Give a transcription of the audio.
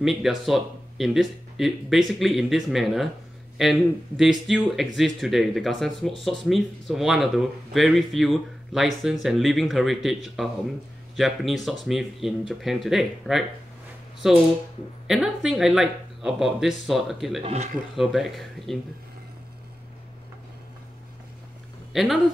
Make their sword in this, basically in this manner, and they still exist today. The Gassan swordsmith is one of the very few licensed and living heritage Japanese swordsmith in Japan today, right? So another thing I like about this sword, okay, let me put her back in. Another